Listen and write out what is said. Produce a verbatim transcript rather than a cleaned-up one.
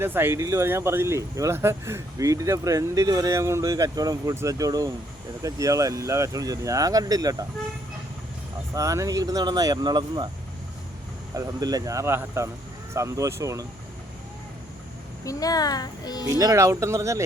സൈഡിൽ വരെ ഞാൻ പറഞ്ഞില്ലേ, ഇവളെ വീടിന്റെ ഫ്രണ്ടിൽ വരെ ഞാൻ കൊണ്ടുപോയി കച്ചവടം, ഫ്രൂട്ട്സ് കച്ചവടവും ഇതൊക്കെ ചെയ്യാനുള്ള എല്ലാ കച്ചവടവും ചെയ്തു. ഞാൻ കണ്ടില്ല കേട്ടോ. അവസാനം എനിക്ക് കിട്ടുന്ന ഇവിടെ നിന്നാ, എറണാകുളത്തു നിന്നാണ്. അൽഹംദുലില്ലാ, ഞാൻ റാഹത്താണ്, സന്തോഷമാണ്. പിന്നെ ഈ പിന്നെ ഒരു ഡൗട്ട് എന്ന് പറഞ്ഞാലേ.